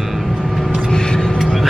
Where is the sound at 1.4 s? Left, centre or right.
Centre.